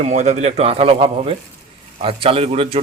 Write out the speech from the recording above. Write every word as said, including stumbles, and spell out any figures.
ময়দা দিলে একটু আঠালো ভাব হবে, আর চালের গুঁড়োর জন্য।